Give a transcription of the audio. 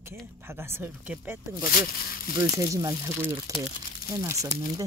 이렇게 박아서 이렇게 뺐던 거를 물 새지 말라고 이렇게 해놨었는데.